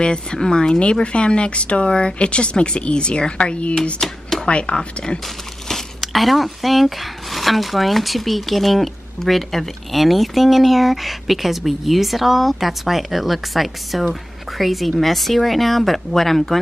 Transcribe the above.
With my neighbor fam next door. It just makes it easier. Are used quite often. I don't think I'm going to be getting rid of anything in here because we use it all. That's why it looks like so crazy messy right now. But what I'm going